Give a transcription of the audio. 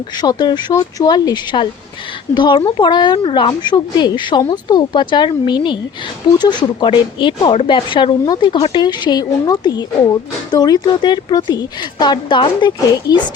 1744 সাল। ধর্মপরায়ণ রামসুখ দে সমস্ত উপাচার মেনে পুজো শুরু করেন। এরপর ব্যবসার উন্নতি ঘটে। সেই উন্নতি ও দরিদ্রদের প্রতি তার দান দেখে ইস্ট